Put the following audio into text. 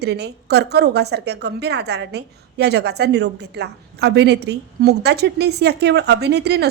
कर्करोगासारख्या गंभीर आजाराने या जगाचा निरोप घेतला. अभिनेत्री मुग्धा चिटणीस या केवळ अभिनेत्री.